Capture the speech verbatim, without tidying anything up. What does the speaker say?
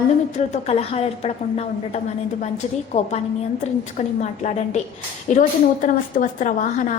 బంధుమిత్రులతో కలహాలు ఏర్పడకుండా ఉండటం అనేది మంచిది. కోపాన్ని నియంత్రించుకొని మాట్లాడండి. ఈరోజు నూతన వస్తు, వస్త్ర, వాహన.